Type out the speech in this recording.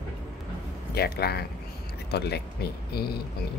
แยกล่างไอ้ต้นเล็กนี่ตรงนี้